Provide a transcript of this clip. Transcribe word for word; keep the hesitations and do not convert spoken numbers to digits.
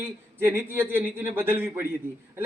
જે નીતિ હતી એ નીતિને બદલવી પડી હતી. એટલે.